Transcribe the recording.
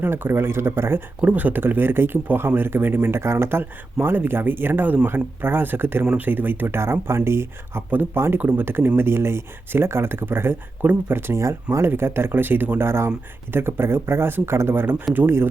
உடல்நலக்குறைவால் இறந்த பிறகு குடும்ப சொத்துக்கள் வேறு கைக்கும் போகாமல் இருக்க வேண்டும் என்ற காரணத்தால் மாளவிகாவை இரண்டாவது மகன் பிரகாஷுக்கு திருமணம் செய்து வைத்து விட்டாராம் பாண்டி. அப்போதும் பாண்டி குடும்பத்துக்கு நிம்மதி இல்லை. சில காலத்துக்கு பிறகு குடும்ப பிரச்சனையால் மாளவிகா தற்கொலை செய்து கொண்டாராம். இதற்கு பிறகு பிரகாஷும் கடந்த வருடம் ஜூன்